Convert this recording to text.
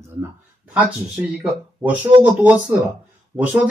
子呢？它只是一个，我说过多次了，我说。